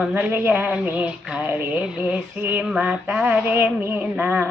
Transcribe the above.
નલિયાની ખાળે બેસી માતા રે મીના.